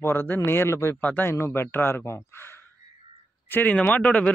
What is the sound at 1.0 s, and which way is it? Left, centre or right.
Speech, left.